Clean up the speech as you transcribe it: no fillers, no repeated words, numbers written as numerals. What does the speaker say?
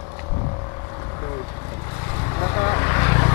Naka.